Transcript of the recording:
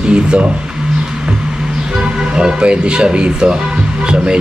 Dito. O, pwede siya rito sa medyo.